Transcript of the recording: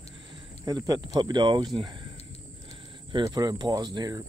Had to pet the puppy dogs and figured I put it in Pawsinator.